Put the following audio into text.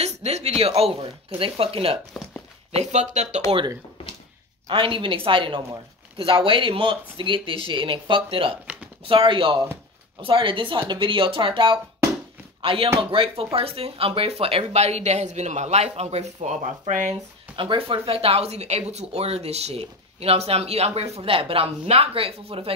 This video over because they fucking up. They fucked up the order. I ain't even excited no more. Because I waited months to get this shit and they fucked it up. I'm sorry, y'all. I'm sorry that this how the video turned out. I am a grateful person. I'm grateful for everybody that has been in my life. I'm grateful for all my friends. I'm grateful for the fact that I was even able to order this shit. You know what I'm saying? I'm grateful for that. But I'm not grateful for the fact